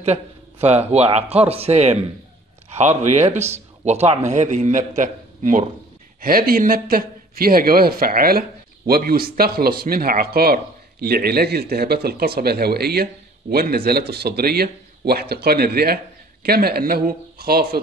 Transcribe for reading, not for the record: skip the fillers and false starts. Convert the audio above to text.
فهو عقار سام حار يابس، وطعم هذه النبتة مر. هذه النبتة فيها جواهر فعالة، وبيستخلص منها عقار لعلاج التهابات القصبة الهوائية والنزلات الصدرية واحتقان الرئة، كما أنه خافض.